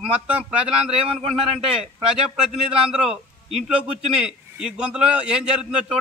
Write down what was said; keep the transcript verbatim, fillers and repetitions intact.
మొత్తం ప్రజలందరూ ఏమనుకుంటున్నారంటే ప్రజాప్రతినిధులందరూ ఇంట్లో కూర్చుని ఈ గుంతలో ఏం జరుగుతుందో చూ.